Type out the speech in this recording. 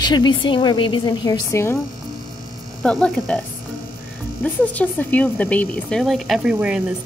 Should be seeing more babies in here soon, but look at this. This is just a few of the babies. They're like everywhere in this